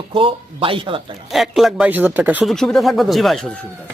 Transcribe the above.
1,22,000 টাকা। 1,22,000 টাকা। সুযোগ সুবিধা থাকবে তো? জি ভাই, সুযোগ সুবিধা।